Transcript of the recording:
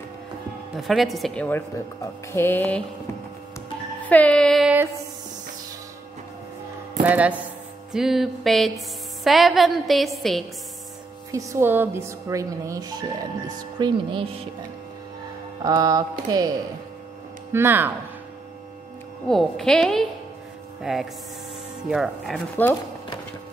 Don't forget to check your workbook, okay? First, let us do page 76, visual discrimination. Discrimination. Okay. Now, okay, that's your envelope.